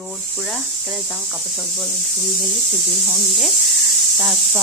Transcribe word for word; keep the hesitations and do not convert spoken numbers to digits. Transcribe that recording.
ৰ'দ পূৰা, সেইকাৰণে যাওঁ, কাপোৰ চাপোৰ অলপ ধুই মেলি চিজিল হওঁগৈ। তাৰপৰা।